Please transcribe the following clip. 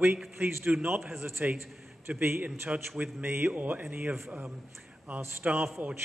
Week, please do not hesitate to be in touch with me or any of our staff or